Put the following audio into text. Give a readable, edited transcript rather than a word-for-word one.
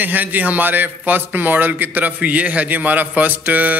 हैं जी हमारे first model की तरफ। ये है जी हमारा फर्स्ट।